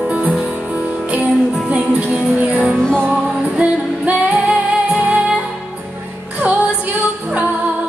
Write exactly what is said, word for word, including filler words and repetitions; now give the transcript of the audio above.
In thinking you're more than a man, 'cause you cry.